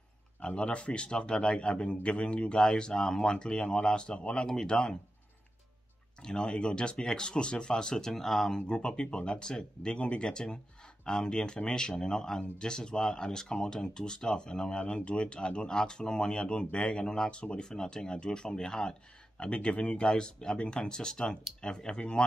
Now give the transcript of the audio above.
A lot of free stuff that I've been giving you guys monthly and all that stuff, all that gonna be done. You know, it will just be exclusive for a certain group of people. That's it. They're gonna be getting the information, you know, and this is why I just come out and do stuff. You know, I don't do it. I don't ask for no money. I don't beg. I don't ask nobody for nothing. I do it from the heart. I've been giving you guys, I've been consistent every month.